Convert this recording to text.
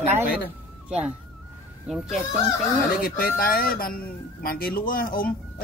ពេទ្យ ចាខ្ញុំចេះទិញ នេះគេពេទ្យដែរបានគេលក់អ៊ំ។